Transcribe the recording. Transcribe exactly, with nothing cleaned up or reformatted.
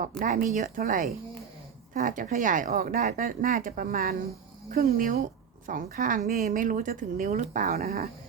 อกได้ไม่เยอะเท่าไหร่ ถ้าจะขยายออกได้ก็น่าจะประมาณครึ่งนิ้วสองข้างนี่ไม่รู้จะถึงนิ้วหรือเปล่านะคะ